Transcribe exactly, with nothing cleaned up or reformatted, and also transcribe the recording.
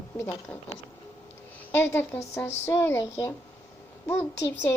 Bir dakika arkadaşlar. Evet arkadaşlar, şöyle ki bu tipsi.